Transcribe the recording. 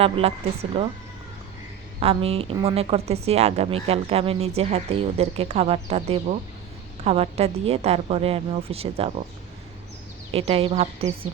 খারাপ লাগতেছিল। আমি মনে করতেছি আগামীকালকে আমি নিজে হাতেই ওদেরকে খাবারটা দেব, খাবারটা দিয়ে তারপরে আমি অফিসে যাব, এটাই ভাবতেছি।